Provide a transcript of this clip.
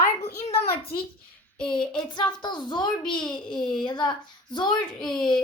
Bu imdamatik etrafta zor bir ya da zor.